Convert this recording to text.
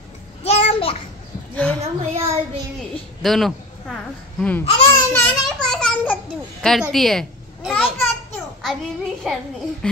जयराम भैया। जयराम भैया और बेबी दोनों। हाँ। अरे मैं नहीं पसंद करती हूँ। करती है। नहीं करती हूँ। अभी भी कर रही हूँ।